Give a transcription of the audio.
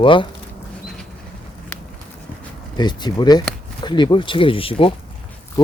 와 vestibule의 클립을 체결해 주시고.